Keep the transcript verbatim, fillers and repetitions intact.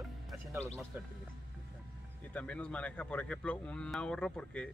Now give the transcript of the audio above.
Haciéndolos más fértiles. Y también nos maneja, por ejemplo, un ahorro porque